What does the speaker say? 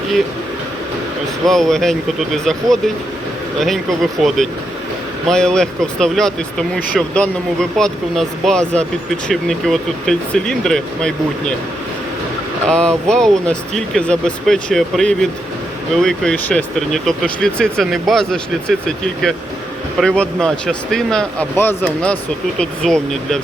І ось вал легенько туди заходить, легенько виходить. Має легко вставлятись, тому що в даному випадку у нас база під підшипники, отут циліндри майбутні, а вал у нас тільки забезпечує привід великої шестерні. Тобто шліци — це не база, шліци — це тільки приводна частина, а база у нас отут от зовні для.